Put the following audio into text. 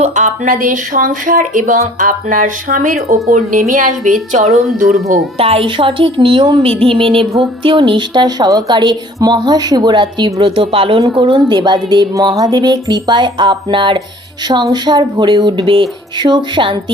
আপনাদের সংসার এবং আপনার স্বামীর ওপর নেমে আসবে চরম দুর্ভোগ। তাই সঠিক নিয়ম বিধি মেনে ভক্তি ও নিষ্ঠা সহকারে মহাশিবরাত্রি ব্রত পালন করুন। দেবাদিদেব মহাদেবের কৃপায় আপনার সংসার ভরে উঠবে সুখ শান্তি।